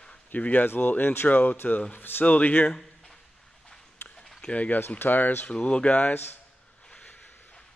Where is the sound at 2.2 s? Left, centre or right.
Left.